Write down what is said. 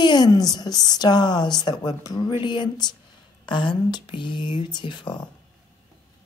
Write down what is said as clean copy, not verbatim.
Millions of stars that were brilliant and beautiful.